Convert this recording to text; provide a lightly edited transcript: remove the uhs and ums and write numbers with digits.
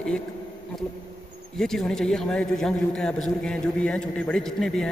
एक मतलब ये चीज़ होनी चाहिए, हमारे जो यंग यूथ है, बुज़ुर्ग हैं, जो भी हैं, छोटे बड़े जितने भी हैं।